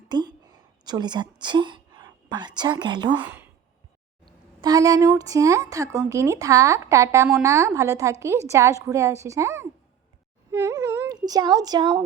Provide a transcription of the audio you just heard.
চলে যাচ্ছে, বাঁচা গেল। তাহলে আমি উঠছি, হ্যাঁ? থাকো গিনি, থাক, টাটা মোনা, ভালো থাকিস, যাস ঘুরে আসিস, হ্যাঁ? হুম হুম, যাও যাও।